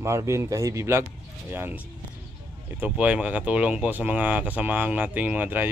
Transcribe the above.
Marvin Kahibi Vlog. Ayan. Ito po ay makakatulong po sa mga kasamahang nating mga driver.